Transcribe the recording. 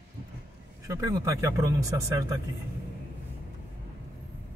Deixa eu perguntar aqui a pronúncia certa aqui.